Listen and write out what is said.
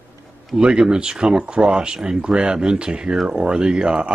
Ligaments come across and grab into here, or the